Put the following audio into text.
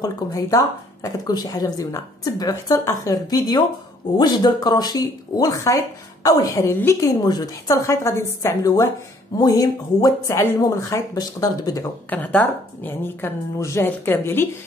نقول لكم هيدا راه كتكون شي حاجة مزيونه. تبعوا حتى لآخر الفيديو ووجدوا الكروشي والخيط أو الحرير اللي كاين موجود، حتى الخيط غادي نستعملوه. مهم هو تعلموا من الخيط باش تقدر تبدعوا. كنهضر يعني كنوجه هذا الكلام ديالي.